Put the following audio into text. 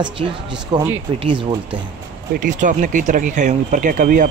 चीज़ जिसको हम पेटीज़ बोलते हैं। पेटीज़ तो आपने कई तरह की खाई होंगी, पर क्या कभी आप